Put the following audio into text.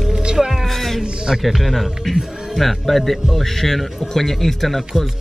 Trash. Okay, tuende nalo. Na by the ocean kwenye Insta na cause.